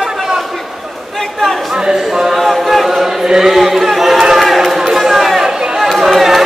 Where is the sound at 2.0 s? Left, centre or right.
Centre.